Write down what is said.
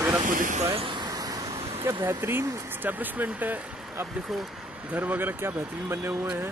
अगर आपको दिख पाए, क्या बेहतरीन एस्टेब्लिशमेंट है। आप देखो घर वगैरह क्या बेहतरीन बने हुए हैं।